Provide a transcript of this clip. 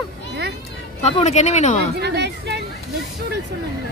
பாப்பா உனக்கு என்ன வேணும்?